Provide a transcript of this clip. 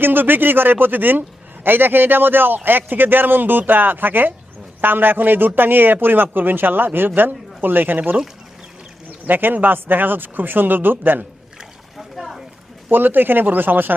কিন্তু বিক্রি করে প্রতিদিন। এই দেখেন, এটার মধ্যে 1 থেকে 1.5 মণ দুধ থাকে। তা আমরা এখন এই দুধটা নিয়ে পরিমাপ করবো ইনশাল্লাহ। ভিতর দেন, পড়লে এখানে পড়ুক। দেখেন, বাস দেখা যাচ্ছে খুব সুন্দর দুধ। দেন, পড়লে তো এখানে পড়বে, সমস্যা।